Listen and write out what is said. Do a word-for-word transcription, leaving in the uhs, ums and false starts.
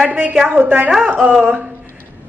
That way क्या होता है ना, uh,